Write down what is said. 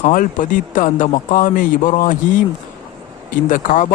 கால் பதித்த அந்த மகாமே இப்ராஹீம் இந்த காபா.